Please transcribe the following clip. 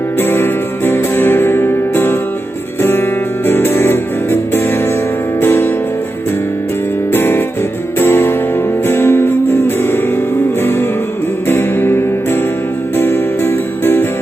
(no speech)